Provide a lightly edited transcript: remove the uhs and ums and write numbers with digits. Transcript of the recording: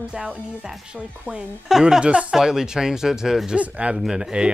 Comes out and he's actually Quinn. We would have just slightly changed it to just added an A.